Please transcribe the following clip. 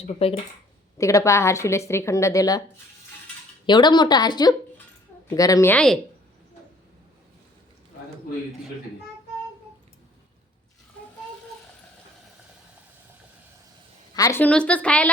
पप्पा इकडे तिकडं पहा, हर्षूले श्रीखंड दिलं. एवढं मोठं हर्षू, गरम आहे. आता पुढे तिकडे. हर्षू नुसतंच खायला.